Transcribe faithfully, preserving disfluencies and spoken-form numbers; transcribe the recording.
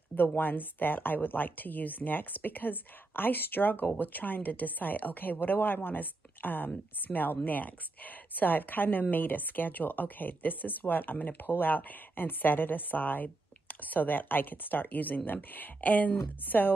the ones that I would like to use next, because I struggle with trying to decide, okay, what do I want to um, smell next? So I've kind of made a schedule. Okay, this is what I'm gonna pull out and set it aside so that I could start using them. And so